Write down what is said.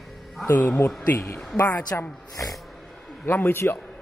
Từ 1 tỷ 350 triệu.